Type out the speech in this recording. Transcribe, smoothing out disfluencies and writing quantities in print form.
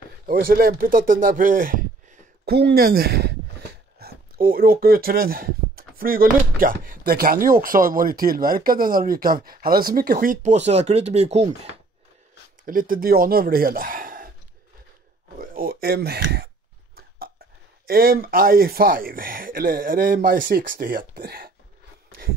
Det var ju så lämpligt att den där kungen och råkade ut för en flygolycka. Det kan ju också ha varit tillverkad den här olyckan. Han hade så mycket skit på sig att han kunde inte bli kung. Det är lite Diana över det hela. Och MI5, eller är det MI6 det heter?